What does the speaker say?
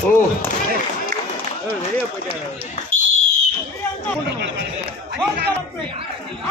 ஓ.